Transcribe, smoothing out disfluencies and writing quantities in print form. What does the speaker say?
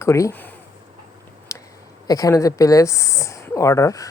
করি, এখানে যে প্লেস অর্ডার।